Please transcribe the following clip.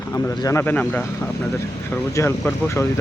আমাদের জানাবেন, আমরা আপনাদের সর্বোচ্চ হেল্প করবো, সহযোগিতা।